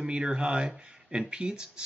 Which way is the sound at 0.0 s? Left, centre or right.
Centre.